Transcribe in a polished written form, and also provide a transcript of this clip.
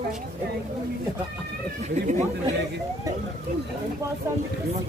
Very important.